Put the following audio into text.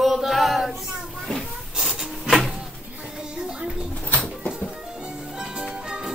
Bulldogs.